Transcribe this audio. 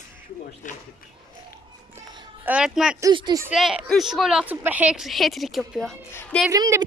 Şu maçta hat-trick. Öğretmen üst üste 3 gol atıp ve hat-trick yapıyor. Devrim de.